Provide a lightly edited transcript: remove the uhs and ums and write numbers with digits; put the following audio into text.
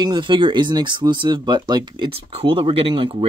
The figure isn't exclusive, but like, it's cool that we're getting like